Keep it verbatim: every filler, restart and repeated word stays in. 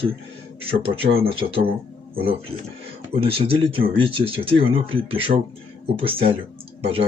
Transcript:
Що почала на святому Онуфрії. У десятилітньому віці святий Онуфрій пішов у пустелю, бажаючи.